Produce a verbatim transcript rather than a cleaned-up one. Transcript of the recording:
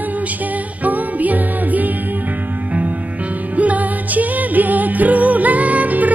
Się objawił na ciebie, króle.